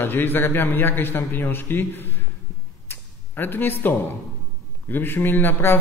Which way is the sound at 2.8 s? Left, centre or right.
Left.